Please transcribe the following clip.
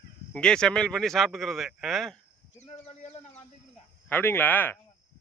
இங்கேயே சமையல் பண்ணி சாப்பிட்டுக்கிறது. ஆ? திருநெல்வேலியெல்லாம் நான் வந்துக்கிறேங்க. அப்படிங்களா?